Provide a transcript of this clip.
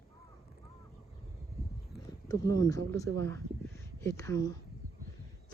ตรงโน้นเขารู้สึกว่าเห็ดเฮา